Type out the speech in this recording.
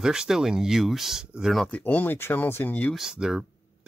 They're still in use. They're not the only channels in use. They're